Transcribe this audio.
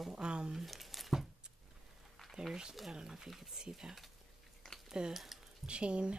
There's, I don't know if you can see that, the chain.